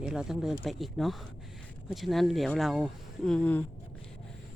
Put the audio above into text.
เดี๋ยวเราต้องเดินไปอีกเนาะ เพราะฉะนั้นเดี๋ยวเรา